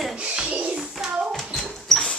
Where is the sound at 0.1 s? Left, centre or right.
Right.